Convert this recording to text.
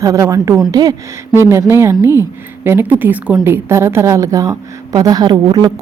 ప్రసాదరావు అంటూ ఉంటే, మీ నిర్ణయాన్ని వెనక్కి తీసుకోండి. తరతరాలుగా 16 ఊర్లకు.